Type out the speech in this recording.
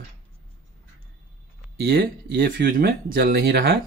ये फ्यूज में जल नहीं रहा है।